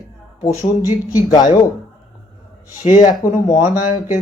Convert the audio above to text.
প্রসেনজিৎ কি গায়ক? সে এখনো মহানায়কের।